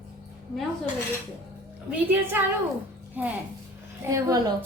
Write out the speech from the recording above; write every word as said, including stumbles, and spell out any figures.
মেও চলে গেছে। ভিডিও চালু। হ্যাঁ, হ্যাঁ, বলো।